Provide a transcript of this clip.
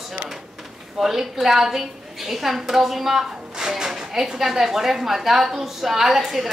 Πολλοί κλάδοι είχαν πρόβλημα, έφυγαν τα εμπορεύματά τους, άλλαξε η